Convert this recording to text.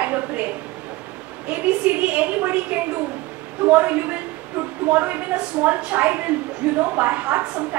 Kind of prayer. ABCD anybody can do. Tomorrow even a small child will by heart some kind.